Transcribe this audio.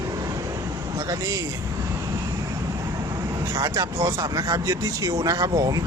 แล้วก็นี่ ขาจับโทรศัพท์นะครับ ยึดที่ชิวนะครับผม